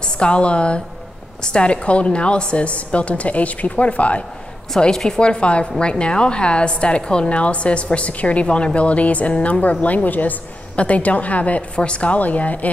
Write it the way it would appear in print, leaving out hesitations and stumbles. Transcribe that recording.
Scala static code analysis built into HP Fortify. So HP Fortify right now has static code analysis for security vulnerabilities in a number of languages, but they don't have it for Scala yet.